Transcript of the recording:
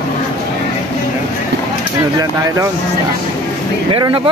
Sunod lang tayo doon. Meron na po.